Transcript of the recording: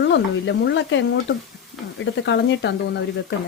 മുള്ളൊന്നുമില്ല, മുള്ളൊക്കെ എങ്ങോട്ടും എടുത്ത് കളഞ്ഞിട്ടാന്ന് തോന്നുന്നു അവർ വെക്കുന്നത്.